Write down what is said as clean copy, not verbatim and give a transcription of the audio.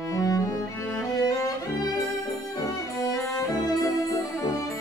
(no speech)